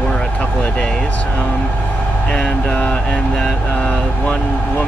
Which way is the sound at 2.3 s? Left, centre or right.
Centre.